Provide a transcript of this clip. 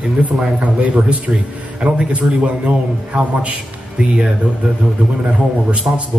In Newfoundland kind of labor history, I don't think it's really well known how much the women at home were responsible.